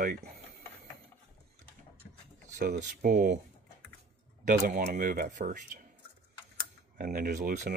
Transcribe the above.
Tight. So the spool doesn't want to move at first. And then just loosen